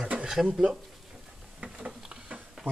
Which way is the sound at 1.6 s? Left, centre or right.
Right.